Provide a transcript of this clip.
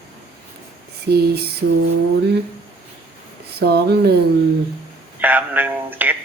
4021 317